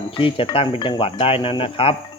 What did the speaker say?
ที่จะตั้งเป็นจังหวัดได้นั้นนะครับ